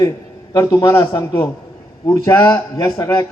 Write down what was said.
तर तुम्हाला सांगतो, पुढच्या ह्या सगळ्या.